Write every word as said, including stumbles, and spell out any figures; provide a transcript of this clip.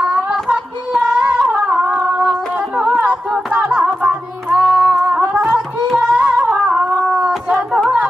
सखिया हो सेनुरा छुटल बानी। सखिया हो सेनुरा।